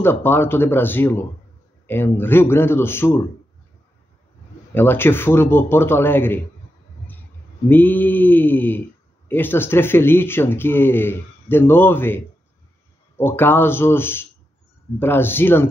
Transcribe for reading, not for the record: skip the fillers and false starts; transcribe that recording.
Suda parto de Brazilo, en Rio Grande do Sul, en la ĉefurbo Porto Alegre. Mi estas tre feliĉa, ke denove okazos Brazilan